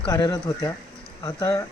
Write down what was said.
कार्यरत होत्या. आता.